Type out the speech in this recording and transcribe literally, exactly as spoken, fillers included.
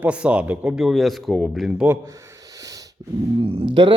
Посадок, обов'язково, блін, бо м, дерева.